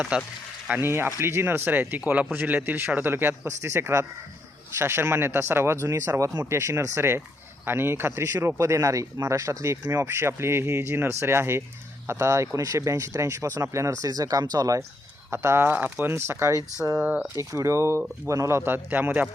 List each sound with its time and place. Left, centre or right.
0.8 s a man's voice: right
3.4 s speech: right
10.0 s speech: right
12.5 s speech: right
15.3 s speech: right
17.0 s speech: right
17.3 s a man's voice: right